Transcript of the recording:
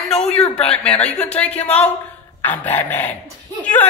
I know you're Batman. Are you going to take him out? I'm Batman. You